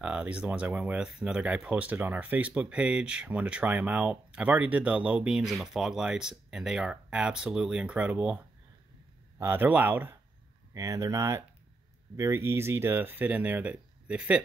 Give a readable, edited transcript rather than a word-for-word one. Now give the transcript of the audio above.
These are the ones I went with. Another guy posted on our Facebook page. I wanted to try them out. I've already did the low beams and the fog lights, and they are absolutely incredible. They're loud, and they're not very easy to fit in there. They fit.